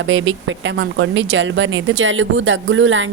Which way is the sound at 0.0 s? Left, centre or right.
Right.